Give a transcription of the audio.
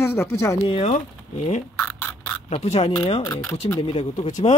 나쁜 차 아니에요. 예. 나쁜 차 아니에요. 예, 고치면 됩니다. 그것도 그렇지만.